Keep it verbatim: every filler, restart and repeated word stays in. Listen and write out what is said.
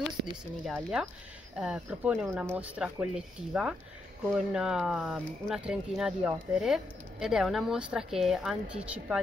Di Senigallia eh, propone una mostra collettiva con eh, una trentina di opere ed è una mostra che anticipa.